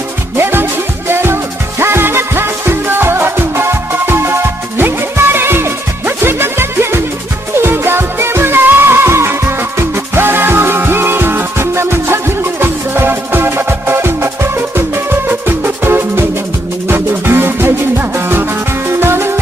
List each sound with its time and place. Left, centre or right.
0.4 s music: right